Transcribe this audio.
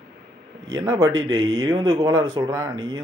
என்ன பாட்டி டெய்லியும் வந்து கோளாறு சொல்கிறான், நீ.